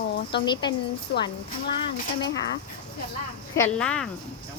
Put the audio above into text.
ตรงนี้เป็นส่วนข้างล่างใช่ไหมคะ เขื่อนล่าง เขื่อนล่าง